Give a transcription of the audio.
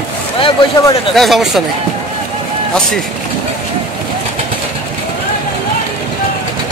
হ্যাঁ, সমস্যা নেই, আসছি।